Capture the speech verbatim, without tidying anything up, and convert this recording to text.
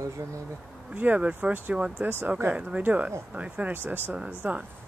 Maybe? Yeah, but first you want this? Okay, Yeah. let me do it. Yeah. Let me finish this so it's done.